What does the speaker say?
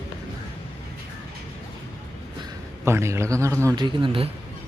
പണികളൊക്കെ നടന്നുകൊണ്ടിരിക്കുന്നുണ്ട്.